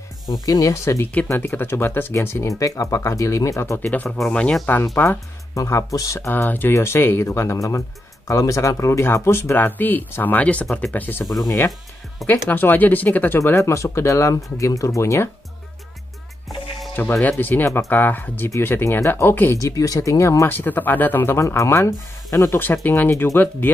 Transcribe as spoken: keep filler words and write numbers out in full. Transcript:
Mungkin ya sedikit nanti kita coba tes Genshin Impact apakah di limit atau tidak performanya tanpa menghapus uh, Joyose gitu kan teman-teman. Kalau misalkan perlu dihapus berarti sama aja seperti versi sebelumnya ya. Oke, langsung aja di sini kita coba lihat masuk ke dalam game turbonya. Coba lihat di sini apakah G P U settingnya ada. Oke, G P U settingnya masih tetap ada teman-teman, aman. Dan untuk settingannya juga dia